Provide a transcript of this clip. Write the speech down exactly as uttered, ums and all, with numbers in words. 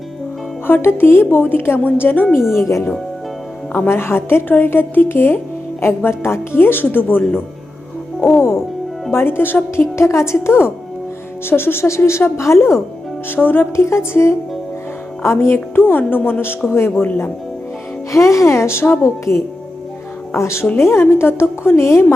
হঠাৎই বৌদি কেমন যেন মিইয়ে গেল। আমার হাতের ট্রলিটার দিকে একবার তাকিয়ে শুধু বলল, ও বাড়িতে সব ঠিকঠাক আছে তো? শ্বশুর শাশুড়ি সব ভালো? সৌরভ ঠিক আছে? আমি একটু অন্যমনস্ক হয়ে বললাম, হ্যাঁ হ্যাঁ সব ওকে। আসলে আমি ততক্ষণে।